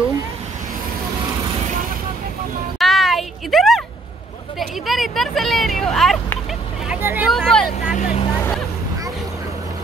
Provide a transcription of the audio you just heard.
हाय, इधर इधर इधर से ले रही हूँ। अरे तू बोल।